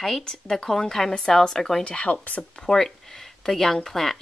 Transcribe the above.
Height, the collenchyma cells are going to help support the young plant.